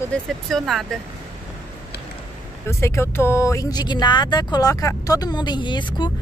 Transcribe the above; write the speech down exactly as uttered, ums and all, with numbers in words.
Tô decepcionada. Eu sei que eu tô indignada, coloca todo mundo em risco.